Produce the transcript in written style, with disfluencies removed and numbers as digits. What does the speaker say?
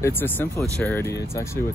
It's a simple charity. It's actually with